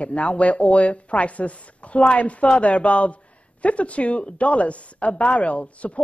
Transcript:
Now, where oil prices climb further above $52 a barrel.